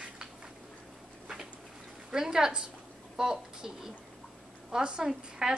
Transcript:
Gringotts Vault Key. Awesome.